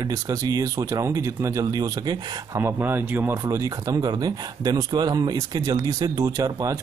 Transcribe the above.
discuss ये सोच रहा हूँ कि जितना जल्दी हो सके हम अपना जियोमॉर्फोलॉजी ख़त्म कर दें, then उसके बाद हम इसके जल्दी से 2, 4, 5